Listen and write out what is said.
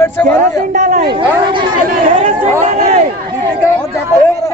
Kerosene डाला है, kerosene डाला है।